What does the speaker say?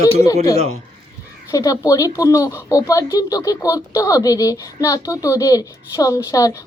তুমি করে দাও। সেটা পরিপূর্ণ উপার্জন তোকে করতে হবে রে, না তো তোদের সংসার।